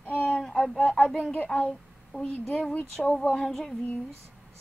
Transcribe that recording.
And we did reach over 100 views.